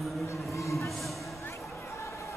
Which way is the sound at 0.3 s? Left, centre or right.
Left.